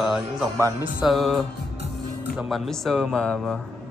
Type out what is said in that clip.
Những dòng bàn mixer mà.